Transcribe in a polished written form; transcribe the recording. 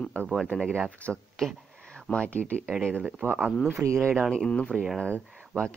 അതുപോലെ തന്നെ ഗ്രാഫിക്സൊക്കെ മാറ്റിയിട്ട് ആഡ് ചെയ്തത്. അപ്പോൾ അന്ന് ഫ്രീ റൈഡാണ്, ഇന്നും ഫ്രീ ആണ്. അത് ബാക്കി.